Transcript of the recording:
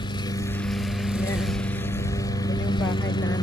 Yan. Yan yung bahay namin.